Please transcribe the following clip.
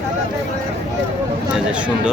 এই যে সুন্দর।